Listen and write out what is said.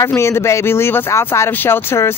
Me and the baby, leave us outside of shelters.